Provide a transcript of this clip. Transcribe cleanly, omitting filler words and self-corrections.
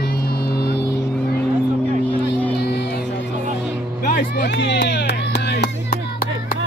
That's okay. Good idea. Nice, Joaquin. Nice.